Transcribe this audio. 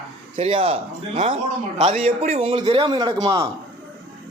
சரியா? ஆ? அது எப்படி உங்களுக்கு தெரியாமல் நடக்குமா?